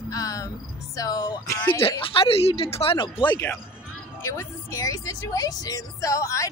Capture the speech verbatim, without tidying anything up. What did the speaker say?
Um, so I... How do you decline a blanket? It was a scary situation, so I